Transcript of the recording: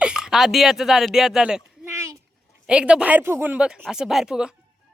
हा, दियाचं झालं, दियाचं झालं. नाही. एकदा बाहेर फुगून बघ, असं बाहेर फुग.